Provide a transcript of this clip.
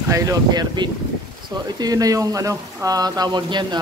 I love Ervin. So ito yun na yung ano, tawag niyan.